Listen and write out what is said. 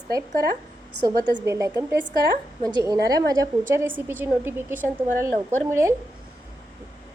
Subscribe करा, सोबतच bell icon press करा, म्हणजे येणाऱ्या माझ्या पुढच्या रेसिपीची नोटिफिकेशन तुम्हाला लवकर मिळेल.